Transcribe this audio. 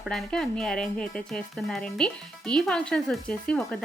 చెప్పడానికి అన్ని అరేంజ్ అయితే చేస్తున్నారండి. ఈ ఫంక్షన్స్ వచ్చేసి ఒక